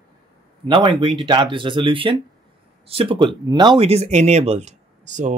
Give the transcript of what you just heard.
Now I'm going to tap this resolution. Super cool. Now it is enabled. So